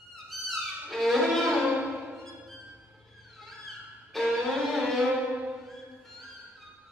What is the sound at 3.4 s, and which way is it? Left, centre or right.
Music, centre.